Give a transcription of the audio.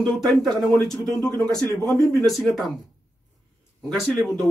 Dau taimitaka na gauna e tiko taudua kina o qase levu, vakabibi na Siga Tabu. O qase levu dau